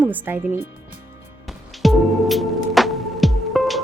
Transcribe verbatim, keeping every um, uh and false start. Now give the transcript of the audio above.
ಮುಗಿಸ್ತಾ ಇದ್ದೀನಿ.